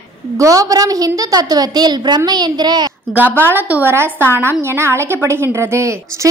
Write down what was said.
கோபுரம் இந்து தத்துவத்தில் பிரம்மயந்திர கபாலத்துவர ஸ்தானம் என அழைக்கப்படுகின்றது. ஸ்ரீ.